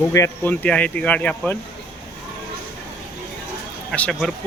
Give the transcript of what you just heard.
बघूयात कोणती आहे ती गाडी आपण. अशा भरपूर.